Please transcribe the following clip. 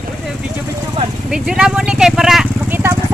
Video-video man. Video na mo ni kay para makita mo.